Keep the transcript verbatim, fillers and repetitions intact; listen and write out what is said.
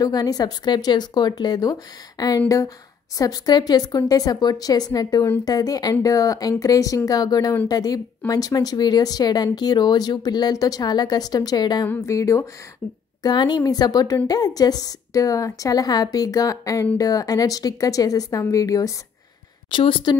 కానీ సబ్స్క్రైబ్ చేసుకోవట్లేదు. And subscribe చేసుకుంటే సపోర్ట్ చేసినట్టు ఉంటుంది అండ్ ఎంకరేజింగ్గా కూడా ఉంటుంది మంచి మంచి వీడియోస్ చేయడానికి. రోజు పిల్లలతో చాలా కష్టం చేయడం వీడియో, కానీ మీ సపోర్ట్ ఉంటే జస్ట్ చాలా హ్యాపీగా అండ్ ఎనర్జెటిక్గా చేసేస్తాం వీడియోస్. చూస్తున్న.